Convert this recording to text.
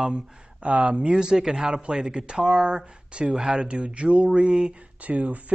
Music and how to play the guitar, to how to do jewelry, to